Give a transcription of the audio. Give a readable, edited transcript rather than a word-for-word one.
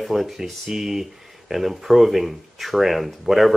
Definitely see an improving trend. Whatever.